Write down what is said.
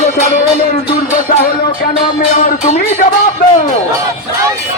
সাধারণের দুর্দশা হলো কেন মেয়র, তুমি জবাব দাও।